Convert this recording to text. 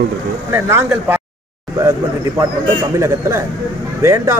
நாங்கள் டிபார்ட்மெண்ட்டும் தமிழகத்தில் வேண்டாம்.